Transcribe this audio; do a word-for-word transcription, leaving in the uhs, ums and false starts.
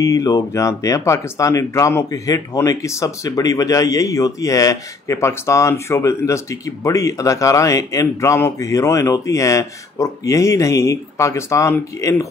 लोग जानते हैं। पाकिस्तानी ड्रामों के हिट होने की सबसे बड़ी वजह यही होती है कि पाकिस्तान शोबिज़ इंडस्ट्री की बड़ी अदाकाराएँ इन ड्रामों की हीरोइन होती हैं। और यही नहीं, पाकिस्तान की इन।